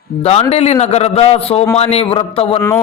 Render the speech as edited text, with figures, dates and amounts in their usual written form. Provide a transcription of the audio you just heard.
ದಾಂಡೇಲಿ ನಗರದ ಸೋಮಾನಿ ವೃತ್ತವನ್ನು